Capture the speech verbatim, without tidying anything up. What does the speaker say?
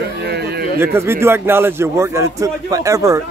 Yeah, yeah, yeah. Yeah, because we do acknowledge your work that it took forever.